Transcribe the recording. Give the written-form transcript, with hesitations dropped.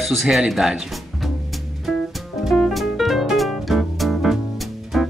Realidade.